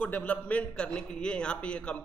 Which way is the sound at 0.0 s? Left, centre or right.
Centre.